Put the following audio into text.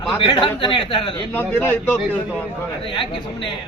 ಬೇಡ ಅಂತಾನೆ ಹೇಳ್ತಾ ಇರೋದು. ಇನ್ನೊಂದ್ ದಿನ ಇದ್ದೋಗ್ತೀವಿ. ಅದು ಯಾಕೆ ಸುಮ್ಮನೆ?